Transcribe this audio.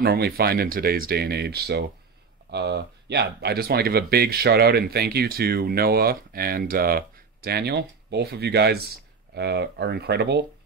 Normally find in today's day and age. So, yeah, I just want to give a big shout out and thank you to Noah and Daniel. Both of you guys are incredible.